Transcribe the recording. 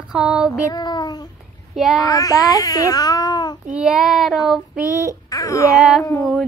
Qabid, Ya Basit, Ya Rofi, Ya.